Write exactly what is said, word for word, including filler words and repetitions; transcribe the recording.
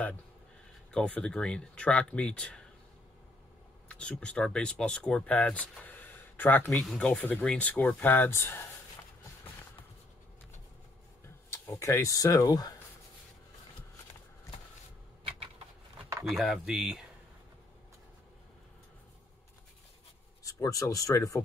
Go for the green. Track meet, Superstar Baseball score pads. Track meet and go for the green score pads. Okay, so we have the Sports Illustrated Football.